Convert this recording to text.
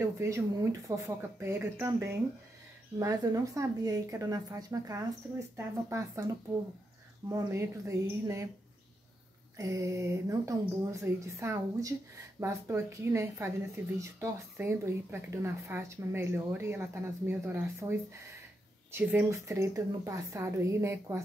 Eu vejo muito fofoca pega também, mas eu não sabia aí que a dona Fátima Castro estava passando por momentos aí, né, não tão bons aí de saúde, mas tô aqui, né, fazendo esse vídeo, torcendo aí para que dona Fátima melhore, ela tá nas minhas orações. Tivemos tretas no passado aí, né, com a